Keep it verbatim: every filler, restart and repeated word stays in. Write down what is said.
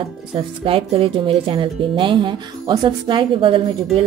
Subscribe करें जो मेरे चैनल पे नए हैं, और सब्सक्राइब के बगल में जो बेल।